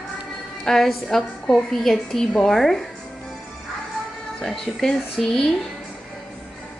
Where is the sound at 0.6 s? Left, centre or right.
Centre.